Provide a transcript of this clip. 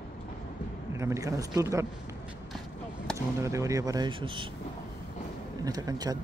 El americano Stuttgart, segunda categoría para ellos en esta cancha.